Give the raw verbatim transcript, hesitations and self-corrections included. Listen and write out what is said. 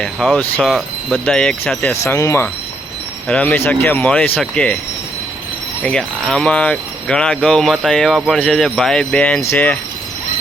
હવ સ બધા એક સાથે સંઘમાં રમી શકે, મળી શકે. કેમ કે આમાં ઘણા ગૌ માતા એવા પણ છે જે ભાઈ બહેન છે.